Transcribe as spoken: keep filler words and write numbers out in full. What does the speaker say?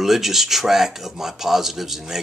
Religious track of my positives and negatives.